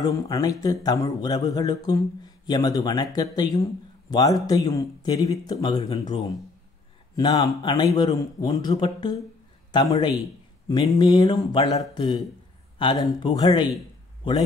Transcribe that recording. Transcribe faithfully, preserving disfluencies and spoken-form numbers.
வாழும் அனைத்து தமிழ் உறவுகளுக்கும் எமது வணக்கத்தையும் வாழ்த்தையும் தெரிவித்து மகிழ்கின்றோம். நாம் அனைவரும் ஒன்றுபட்டு தமிழை மென்மேலும் வளர்த்து அதன் புகழை உலக.